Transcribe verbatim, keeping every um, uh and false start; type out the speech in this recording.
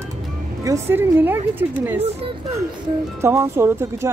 Gösterin neler getirdiniz. Bunu takar mısın? Tamam, sonra takacağım.